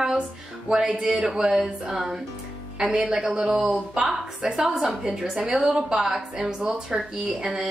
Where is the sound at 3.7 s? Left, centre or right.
Right.